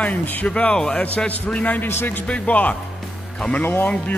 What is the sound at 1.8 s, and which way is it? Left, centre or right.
Speech, left.